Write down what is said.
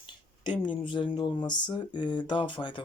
Demliğin üzerinde olması daha faydalı.